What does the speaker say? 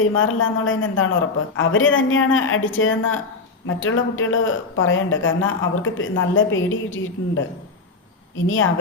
പെരുമാറില്ല എന്നുള്ളതിന് എന്താണ് ഉറപ്പ്? അവർ തന്നെയാണ് അടിച്ചതെന്ന് മറ്റുള്ള കുട്ടികൾ പറയുന്നുണ്ട്. കാരണം അവർക്ക് നല്ല പേടി കിട്ടിയിട്ടുണ്ട്. ഇനി.